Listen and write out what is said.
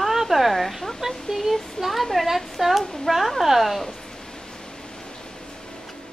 Slobber? How much do you slobber? That's so gross.